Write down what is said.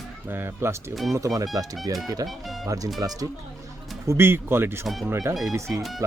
Plastic, উন্নত মানের plastic দিয়ে আর কি। এটা ভার্জিন প্লাস্টিক, খুবই কোয়ালিটি সম্পন্ন এটা এবিসি।